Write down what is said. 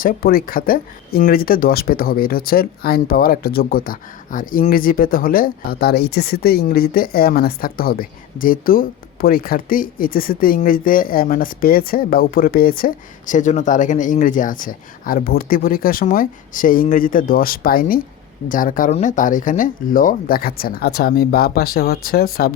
পরীক্ষাতে ইংরেজিতে 10 পেতে হবে, এটা হচ্ছে আইন পাওয়ার একটা যোগ্যতা। আর ইংরেজি পেতে হলে তার এইচএসসিতে ইংরেজিতে A- থাকতে হবে। যেহেতু পরীক্ষার্থী এইচএসসিতে ইংরেজিতে A- পেয়েছে বা উপরে পেয়েছে, সেজন্য তার এখানে ইংরেজি আছে। আর ভর্তি পরীক্ষার সময় সে ইংরেজিতে 10 পায়নি, যার কারণে তার এখানে ল দেখাচ্ছে না। আচ্ছা, আমি বা পাশে হচ্ছে।